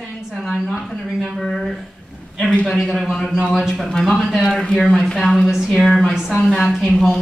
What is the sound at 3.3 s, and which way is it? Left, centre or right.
Speech, centre.